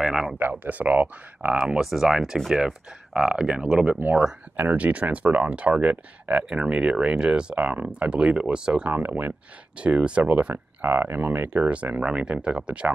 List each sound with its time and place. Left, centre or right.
0.0 s speech: centre
0.7 s speech: right
1.8 s speech: centre; by 6.4 s right
6.5 s speech: centre
8.9 s speech: right
9.8 s speech: right
10.2 s speech: right
11.7 s speech: right